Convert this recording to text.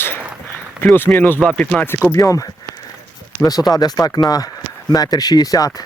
Плюс-мінус 2,15 об'єм. Висота десь так на 1,60 м.